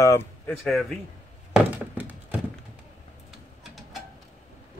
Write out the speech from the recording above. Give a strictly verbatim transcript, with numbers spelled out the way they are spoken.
Um, it's heavy.